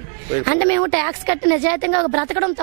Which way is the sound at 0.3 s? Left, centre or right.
Right.